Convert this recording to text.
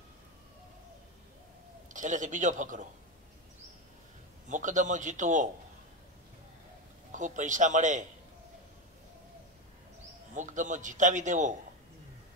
છેલ્લેથી બીજો ફકરો, મુકદમો જીતવો, ખૂબ પૈસા મળે, મુકદમો જીતાવી દેવો.